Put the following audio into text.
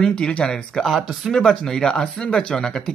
っているじゃないですか。あとスズメバチのイラ、スズメバチをなんか